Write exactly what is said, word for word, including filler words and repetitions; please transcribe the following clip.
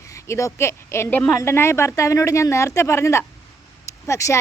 ഇതൊക്കെ എന്റെ മണ്ടനായ ഭർത്താവിനോട് ഞാൻ നേരത്തെ പറഞ്ഞതാ. പക്ഷെ.